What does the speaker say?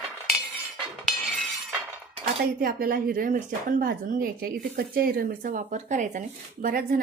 आता इथे आपल्याला हिरव्या मिरच्या पण भाजून घ्यायच्या. इथे कच्च्या हिरव्या मिरचा वापर करायचा नाही. बऱ्याच जण.